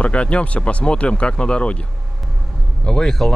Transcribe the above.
Прокатнемся, посмотрим, как на дороге. Выехал на